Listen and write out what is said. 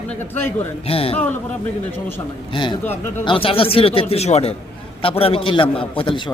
আপনাকে ট্রাই করেন, হ্যাঁ। তাহলে পরে আপনি কিনেন, সমস্যা নাই। হ্যাঁ, যেহেতু আপনারটা আমার চার্জার ছিল 33 ওয়াটের, তারপরে আমি কিনলাম 45।